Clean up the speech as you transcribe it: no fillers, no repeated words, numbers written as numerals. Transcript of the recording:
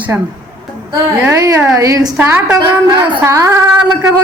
ಅಯ್ಯ, ಈಗ ಸ್ಟಾರ್ಟ್ ಅದ ಅಂದ್ರ ಸಾಲಕ್ಕ.